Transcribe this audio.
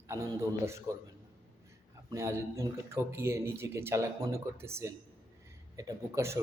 আনন্দ উল্লাস করবেন না। আপনি আরেকজনকে ঠকিয়ে নিজেকে চালাক মনে করতেছেন, এটা বোকা।